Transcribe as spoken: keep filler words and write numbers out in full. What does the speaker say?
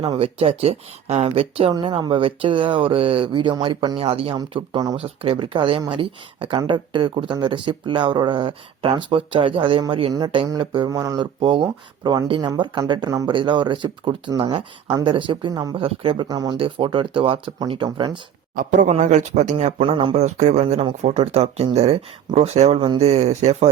நம்ம வச்சாச்சு. வச்ச உடனே நம்ம வச்சதை ஒரு வீடியோ மாதிரி பண்ணி அதையும் அமுச்சு விட்டோம் நம்ம சப்ஸ்கிரைபருக்கு. அதே மாதிரி கண்டக்டர் கொடுத்த அந்த ரெசிப்டில் அவரோட டிரான்ஸ்போர்ட் சார்ஜ், அதே மாதிரி என்ன டைமில் பெருமாநல்லூர் போகும், அப்புறம் வண்டி number, conductor number, இதெல்லாம் ஒரு ரெசிப்ட் கொடுத்துருந்தாங்க. அந்த ரெசிப்ட்டையும் நம்ம சப்ஸ்கிரைபருக்கு நம்ம வந்து ஃபோட்டோ எடுத்து வாட்ஸ்அப் பண்ணிட்டோம் ஃப்ரெண்ட்ஸ். அப்புறம் கொஞ்ச நாள் கழிச்சு பார்த்தீங்க அப்படின்னா நம்ம சப்ஸ்கிரைபர் வந்து நமக்கு ஃபோட்டோ எடுத்து அனுப்பிச்சிருந்தாரு. ப்ரோ, சேவல் வந்து சேஃபாக.